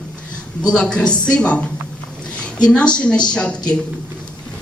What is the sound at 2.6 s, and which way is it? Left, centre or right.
Speech, centre.